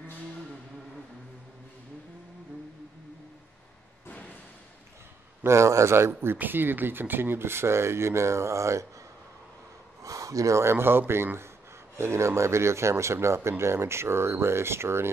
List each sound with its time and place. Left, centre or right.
5.4 s speech: right
6.3 s speech: right
10.2 s speech: right
10.7 s speech: right
12.0 s speech: right